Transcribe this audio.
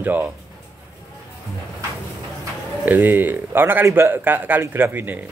Jadi ana kaligrafi ini.